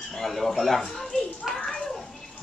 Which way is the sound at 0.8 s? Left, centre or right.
Centre.